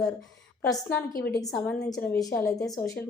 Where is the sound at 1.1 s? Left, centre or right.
Left.